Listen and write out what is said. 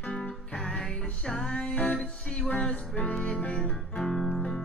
Kinda shy, but she was pretty.